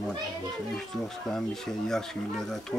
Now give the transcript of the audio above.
Иш dostkan mişe, yaş günlere.